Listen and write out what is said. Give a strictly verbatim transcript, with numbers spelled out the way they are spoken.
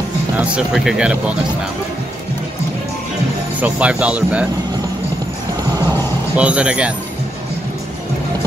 Now let's see if we could get a bonus now. So five dollar bet. Close it again.